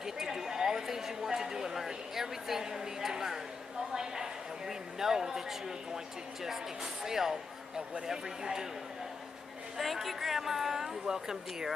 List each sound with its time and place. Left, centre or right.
0.0 s a sound: centre
6.4 s speech: centre
9.8 s speech: centre